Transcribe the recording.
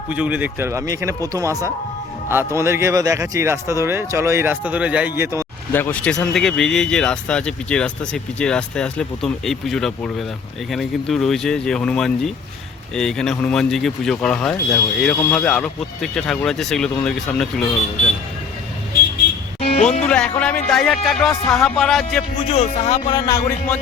পুজোগুলি দেখতে পারবে। আমি এখানে প্রথম আসা, আর তোমাদেরকে এবার দেখাচ্ছি এই রাস্তা ধরে। চলো এই রাস্তা ধরে যাই গিয়ে তোমার দেখো স্টেশন থেকে বেরিয়ে যে রাস্তা আছে পিচের রাস্তা, সেই পিচের রাস্তায় আসলে প্রথম এই পুজোটা পড়বে। দেখো এখানে কিন্তু রয়েছে যে হনুমানজি, এখানে হনুমানজিকে পুজো করা হয়। দেখো এরকমভাবে আরও প্রত্যেকটা ঠাকুর আছে, সেগুলো তোমাদেরকে সামনে তুলে ধরবো। চলো বন্ধুরা, এখন আমি দাইহাট কাটোয়া সাহাপাড়ার যে পুজো, সাহাপাড়া নাগরিক মঞ্চ।